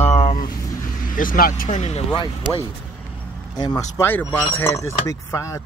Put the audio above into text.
It's not turning the right way. And my spider box had this big 5